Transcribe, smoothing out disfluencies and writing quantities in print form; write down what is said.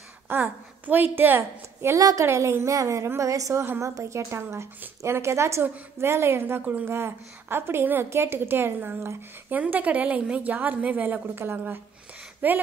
போயிட்டு எல்லா கடையிலையுமே அவன் ரொம்பவே சோகமாக போய் கேட்டாங்க, எனக்கு ஏதாச்சும் வேலை இருந்தால் கொடுங்க அப்படின்னு கேட்டுக்கிட்டே இருந்தாங்க. எந்த கடையிலையுமே யாருமே வேலை கொடுக்கலாங்க. வேலை.